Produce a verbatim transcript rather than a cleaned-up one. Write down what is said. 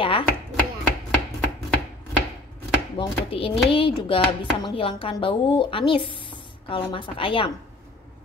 Ya. Iya. Bawang putih ini juga bisa menghilangkan bau amis kalau masak ayam.